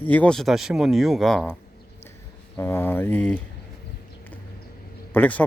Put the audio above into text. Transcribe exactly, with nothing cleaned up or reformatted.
이곳에 다 심은 이유가 어, 이 블랙.